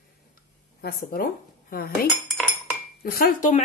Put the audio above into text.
ها صبروا، ها هي نخلطوا مع.